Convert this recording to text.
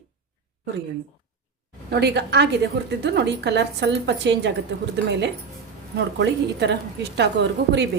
ಹುರಿಯೋಣ. ನೋಡಿ, ಈಗ ಆಗಿದೆ ಹುರಿದಿದ್ದು. ನೋಡಿ, ಕಲರ್ ಸ್ವಲ್ಪ ಚೇಂಜ್ ಆಗುತ್ತೆ ಹುರಿದ ಮೇಲೆ. ನೋಡ್ಕೊಳ್ಳಿ, ಈ ಥರ ಇಷ್ಟಾಗೋವರೆಗೂ ಹುರಿಬೇಕು.